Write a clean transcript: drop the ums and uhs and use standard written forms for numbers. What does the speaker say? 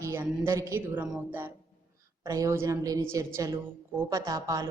అందరికీ దూరమవుతారు. ప్రయోజనం లేని చర్చలు, కోపతాపాలు.